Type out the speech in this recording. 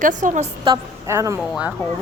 Got so much stuffed animal at home.